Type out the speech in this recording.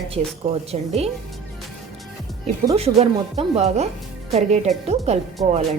చేసుకోవచ్చండి. ఇప్పుడు షుగర్ మొత్తం బాగా కరిగేటట్టు కలుపుకోవాలండి.